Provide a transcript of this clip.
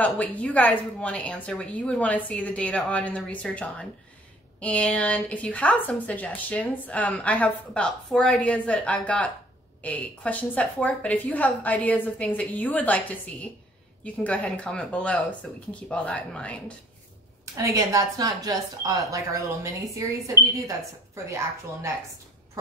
About what you guys would want to answer, what you would want to see the data on and the research on. And if you have some suggestions, I have about 4 ideas that I've got a question set for, but if you have ideas of things that you would like to see, you can go ahead and comment below so we can keep all that in mind. And again, that's not just like our little mini series that we do, that's for the actual next